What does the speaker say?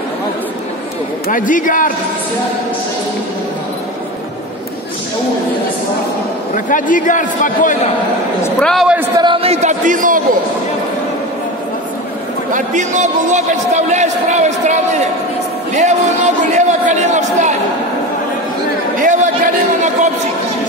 Проходи гард. Проходи гард спокойно. С правой стороны топи ногу. Топи ногу, локоть вставляешь с правой стороны. Левую ногу, левое колено вставь. Левое колено на копчик.